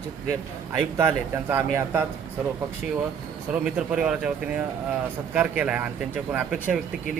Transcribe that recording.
जे आयुक्त आले, त्यांचा आम्ही आताच सर्व पक्षी व सर्व मित्रपरिवाराच्या वतीने सत्कार केला आहे आणि त्यांच्याकडून अपेक्षा व्यक्त केली.